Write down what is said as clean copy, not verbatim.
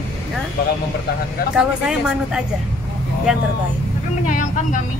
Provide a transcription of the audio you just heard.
Hah? Bakal mempertahankan? Kalau saya manut aja yang terbaik. Tapi menyayangkan nggak, Mi?